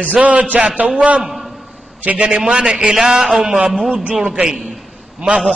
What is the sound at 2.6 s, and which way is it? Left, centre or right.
Speech, right.